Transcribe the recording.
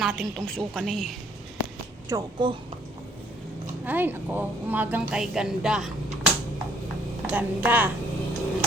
Natin tong suka ni Choco. Ay, nako, umagang kay ganda. Ganda.